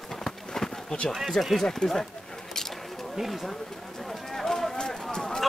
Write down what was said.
Watch out. Who's there? Who's there? Who's there? Ladies, huh?